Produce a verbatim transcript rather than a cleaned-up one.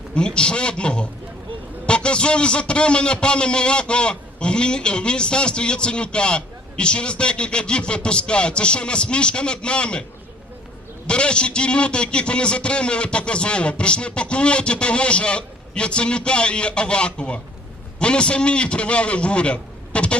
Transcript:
Ні- Жодного. Показові затримання пана Авакова в, міні- в міністерстві Яценюка і через декілька діб випускають. Це що, насмішка над нами? До речі, ті люди, яких вони затримали показово, прийшли по квоті того ж Яценюка і Авакова. Вони самі їх привели в уряд. Тобто